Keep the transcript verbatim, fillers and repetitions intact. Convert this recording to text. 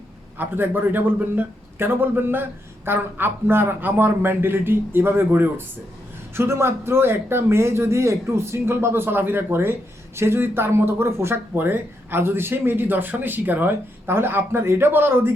আপনি তো একবার এটা বলবেন না। কেন বলবেন না? কারণ আপনার আমার মেন্টালিটি এভাবে গড়ে উঠছে। শুধুমাত্র একটা মেয়ে যদি একটু উচ্ছৃঙ্খলভাবে চলাফেরা করে, সে যদি তার মতো করে পোশাক পরে, আর যদি সেই মেয়েটি ধর্ষণের শিকার হয়, তাহলে আপনার এটা বলার অধিকার।